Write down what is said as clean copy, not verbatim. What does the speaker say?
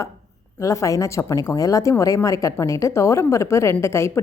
நல்லா ஃபைனாக சாப் பண்ணிக்கோங்க. எல்லாத்தையும் ஒரே மாதிரி கட் பண்ணிவிட்டு துவரம்பருப்பு 2 கைப்பிடி.